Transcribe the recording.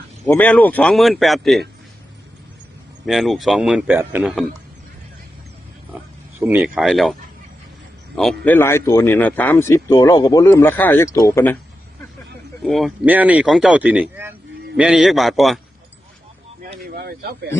โอ้ แม่ลูก 28,000 ติ แม่ลูก 28,000 นะครับ ซุมนี้ขายแล้ว เอา หลายๆ ตัวนี่นะ ถาม 10 ตัว เราก็บ่ลืมราคาจักตัวปะนะ โอ้ แม่นี่ของเจ้าตินี่ แม่นี่จักบาทปอ แม่นี่ว่า 28